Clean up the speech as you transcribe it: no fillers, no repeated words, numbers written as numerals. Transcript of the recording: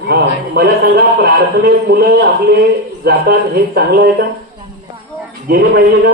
हा, मला सांगा, प्रार्थनेत मुलं आपले जातात हे चांगलं आहे का? गेले पाहिजे का?